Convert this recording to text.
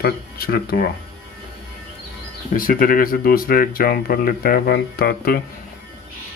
तच्छ्रुत्वा। इसी तरीके से दूसरे एग्जाम्पल लेते हैं अपन, तत्।